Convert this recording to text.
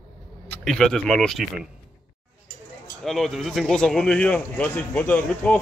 Ich werde jetzt mal los stiefeln. Ja Leute, wir sitzen in großer Runde hier. Ich weiß nicht, wollt ihr mit drauf?